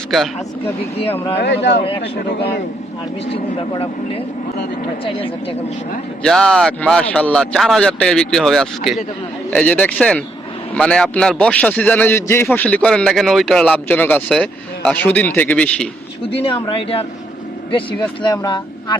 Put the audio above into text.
আজকে বিক্রি আমরা মনে করো 100 টাকা, আর মিষ্টি কুমড়া করা ফুলে আমরা 4000 টাকার মতো। যাক মাশাল্লাহ, 4000 টাকা বিক্রি হবে আজকে। এই যে দেখছেন, মানে আপনার বর্ষা সিজনে যেই ফসলই করেন না কেন ওইটা লাভজনক আছে, আর সুদিন থেকে বেশি। সুদিনে আমরা এটার বেশি বেচলে আমরা।